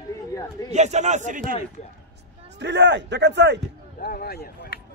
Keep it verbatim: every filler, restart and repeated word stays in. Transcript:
Есть она в середине. Стреляй, до конца иди. Да, Ваня.